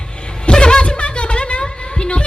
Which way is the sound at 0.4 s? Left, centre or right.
Left.